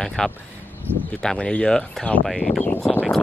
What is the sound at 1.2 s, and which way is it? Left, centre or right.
Speech, centre.